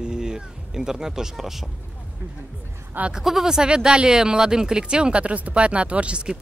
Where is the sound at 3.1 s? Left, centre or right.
Centre.